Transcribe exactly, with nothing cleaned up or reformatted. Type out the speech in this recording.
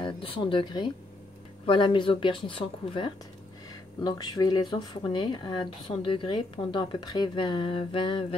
deux cents degrés. Voilà, mes aubergines sont couvertes. Donc je vais les enfourner à deux cents degrés pendant à peu près vingt, vingt,